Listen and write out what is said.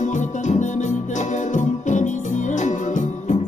Amor tan demente que rompe mis sienes.